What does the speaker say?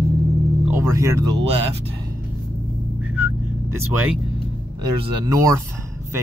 Over here to the left, this way, there's a north